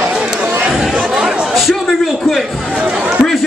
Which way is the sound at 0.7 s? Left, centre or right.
Centre.